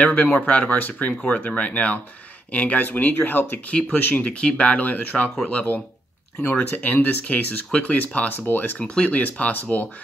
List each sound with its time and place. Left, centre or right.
0.0 s speech: left
6.4 s speech: left
8.7 s speech: centre